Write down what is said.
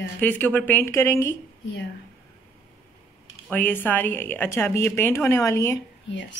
फिर इसके ऊपर पेंट करेंगी? Yeah. और ये सारी, अच्छा अभी ये पेंट होने वाली हैं? Yes.